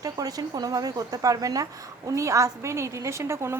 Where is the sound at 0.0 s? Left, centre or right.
Right.